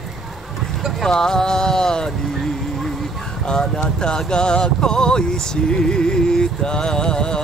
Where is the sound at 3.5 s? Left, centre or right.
Centre.